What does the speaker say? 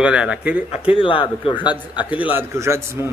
Galera, aquele lado que eu já desmontei.